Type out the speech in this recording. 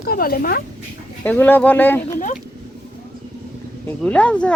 বলে মা? এগুলো বলে এগুলো। এগুলো।